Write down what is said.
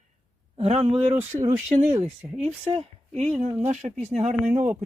Гранули розчинилися. І все. І наша пісня гарна і нова.